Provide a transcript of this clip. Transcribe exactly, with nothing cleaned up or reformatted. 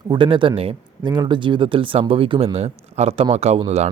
ഉടനെ തന്നെ നിങ്ങളുടെ ജീവിതത്തിൽ സംഭവിക്കുമെന്ന് അർത്ഥമാക്കാവുന്നതാണ്.